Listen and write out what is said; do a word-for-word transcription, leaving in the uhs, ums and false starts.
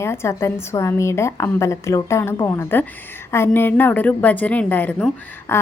ചാത്തൻ സ്വാമിയുടെ അമ്പലത്തിലോട്ടാണ് പോണത്. അരുണേട്ടന് അവിടെ ഒരു ഭജന ഉണ്ടായിരുന്നു.